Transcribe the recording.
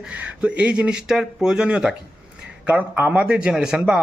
তো এই জিনিসটার প্রয়োজনীয়তা কী? কারণ আমাদের জেনারেশন বা